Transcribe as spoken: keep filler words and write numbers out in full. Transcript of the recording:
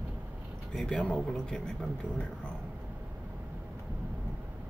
Maybe I'm overlooking it. Maybe I'm doing it wrong.